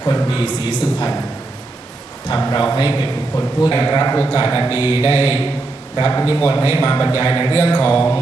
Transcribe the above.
คนดีศรีสุพรรณ ทำเราให้เป็นบุคคลผู้ได้รับโอกาสอันดีได้ รับนิมนต์ให้มาบรรยายในเรื่องของ